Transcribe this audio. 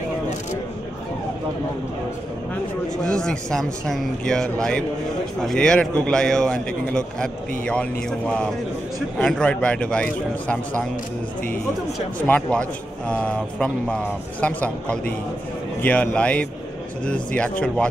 This is the Samsung Gear Live. We are here at Google I/O and taking a look at the all-new Android Wear device from Samsung. This is the smartwatch from Samsung called the Gear Live. So this is the actual watch.